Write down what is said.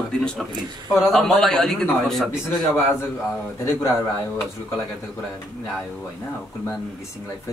दिनुहोस् न प्लिज। मलाई अलिकति फुर्सद। विशेष गरी अब आज धेरै कुराहरू आयो, हजुरको कलाकारिताको कुराहरू पनि आयो होइन। कुलमान घिसिङलाई।